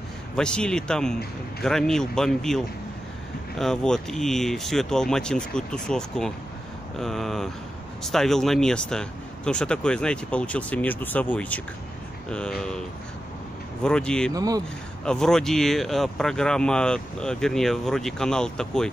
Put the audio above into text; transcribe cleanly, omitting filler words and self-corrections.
Василий там громил, бомбил, вот, и всю эту алматинскую тусовку ставил на место. Потому что такой, знаете, получился междусобойчик. Вроде программа, вернее, вроде канал такой.